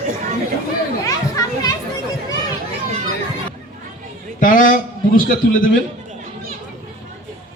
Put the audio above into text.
তারা পুরস্কার তুলে দেবেন।